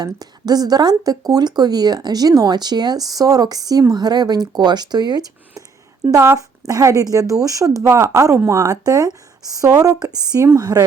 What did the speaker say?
Дезодоранти кулькові жіночі 47 гривень коштують. Dove гелі для душу, 2 аромати 47 гривень.